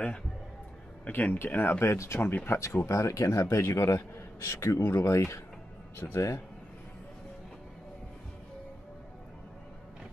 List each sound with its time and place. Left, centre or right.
1.0 s speech: left
1.5 s speech: left
2.5 s a man's voice: left
6.1 s a man's voice: left